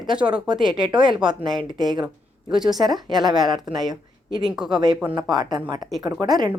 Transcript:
ఇంకా చూడకపోతే ఎటేటో వెళ్ళిపోతున్నాయండి తీగలు. ఇగో చూసారా ఎలా వేలాడుతున్నాయో. ఇది ఇంకొక వైపు ఉన్న పార్ట్ అనమాట. ఇక్కడ కూడా రెండు.